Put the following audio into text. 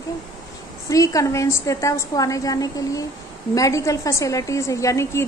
Free convince देता है उसको आने जाने के लिए। मेडिकल फैसिलिटीज यानी कि